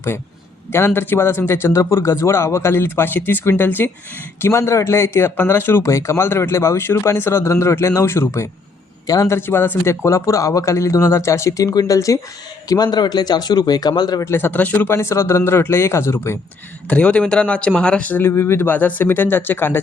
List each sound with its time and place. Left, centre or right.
0.7 s speech: left
11.7 s speech: left
11.9 s speech: left
12.6 s speech: left
14.2 s speech: left
14.6 s speech: left
14.8 s speech: left
16.9 s speech: centre
18.2 s speech: left